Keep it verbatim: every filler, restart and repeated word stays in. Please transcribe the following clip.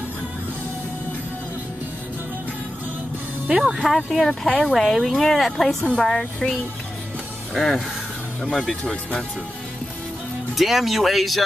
We don't have to go to Pei Wei. We can go to that place in Brier Creek. Eh, that might be too expensive. Damn you, Asia!